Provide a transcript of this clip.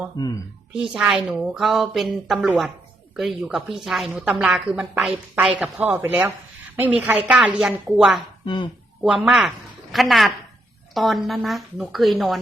อืม พี่ชายหนูเขาเป็นตำรวจ ก็อยู่กับพี่ชายหนูตำราคือมันไปกับพ่อไปแล้ว ไม่มีใครกล้าเรียนกลัว อืม กลัวมาก ขนาดตอนนั้นนะหนูเคยนอน